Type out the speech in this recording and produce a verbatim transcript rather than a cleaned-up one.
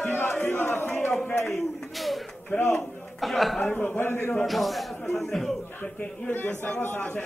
Viva, viva la figa, ok. Però io ho detto, aspetta, aspetta Andrea, perché io in questa cosa, cioè,